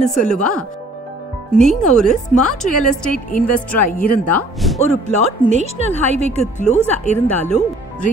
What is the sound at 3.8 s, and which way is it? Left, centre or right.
Speech, left.